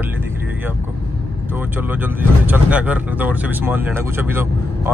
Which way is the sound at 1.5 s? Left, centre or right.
Centre.